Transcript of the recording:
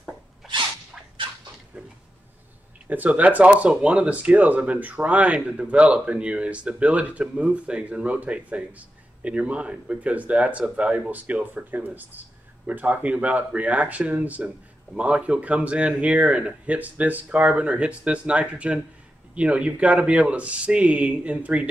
And so that's also one of the skills I've been trying to develop in you, is the ability to move things and rotate things in your mind, because that's a valuable skill for chemists. We're talking about reactions, and a molecule comes in here and hits this carbon or hits this nitrogen. You know, you've got to be able to see in three